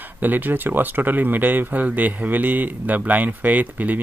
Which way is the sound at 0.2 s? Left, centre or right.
Right.